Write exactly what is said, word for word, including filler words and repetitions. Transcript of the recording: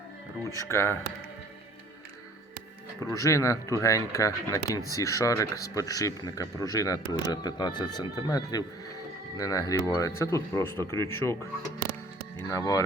Ручка, пружина тугенька, на кінці шарик з подшипника, пружина теж п'ятнадцять сантиметрів, не нагрівається. Тут просто крючок і навар.